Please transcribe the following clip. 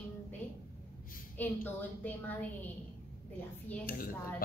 En todo el tema de la fiesta.